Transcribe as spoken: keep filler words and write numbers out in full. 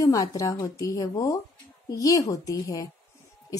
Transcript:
मात्रा होती है वो ये होती है।